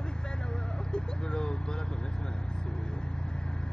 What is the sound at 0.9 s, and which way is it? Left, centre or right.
Vehicle, left.